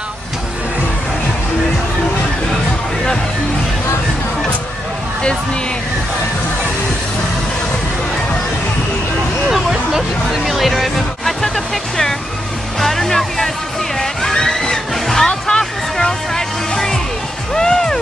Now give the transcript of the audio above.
Look. Disney. This is the worst motion simulator I've ever. I took a picture, but I don't know if you guys can see it. All topless girls ride for free. Woo!